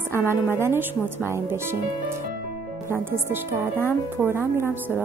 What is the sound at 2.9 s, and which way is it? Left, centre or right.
A woman's voice, right.